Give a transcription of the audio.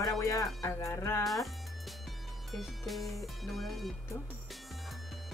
Ahora voy a agarrar este doradito.